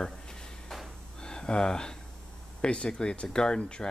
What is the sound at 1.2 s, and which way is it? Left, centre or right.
Speech, centre.